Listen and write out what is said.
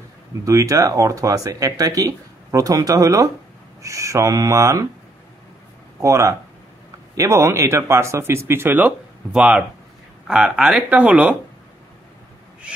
দুইটা অর্থ আছে। একটা কি? প্রথমটা হলো সম্মান করা, এবং এটার parts of speech হলো ভার্ব। আর আরেকটা হলো